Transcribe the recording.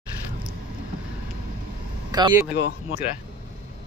का ये।